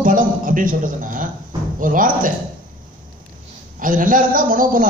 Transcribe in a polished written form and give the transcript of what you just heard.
பலம் அப்படின்னு சொல்றதுன்னா ஒரு வார்த்தை, அது நல்லா இருந்தா மனோபலம்.